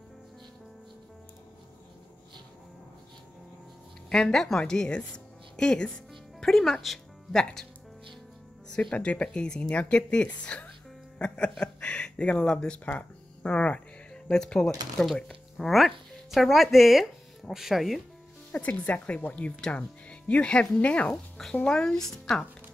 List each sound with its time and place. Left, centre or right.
4.1 s a woman's voice: centre
8.9 s speech: left
11.1 s music: centre
11.6 s a sound: left
12.4 s speech: centre
13.5 s a sound: left
14.2 s speech: centre
18.5 s speech: left
21.1 s speech: centre